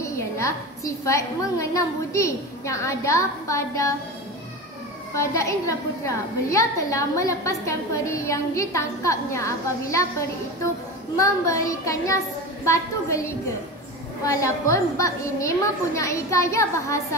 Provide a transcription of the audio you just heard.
Ialah sifat mengenang budi yang ada pada Indraputra. Beliau telah melepaskan peri yang ditangkapnya apabila peri itu memberikannya batu geliga. Walaupun bab ini mempunyai gaya bahasa